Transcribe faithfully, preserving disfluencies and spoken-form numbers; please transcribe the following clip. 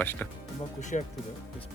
First. ತುಂಬ ಖುಷಿ ಆಗ್ತಿದೆ.